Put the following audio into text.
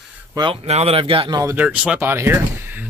Well, now that I've gotten all the dirt swept out of here,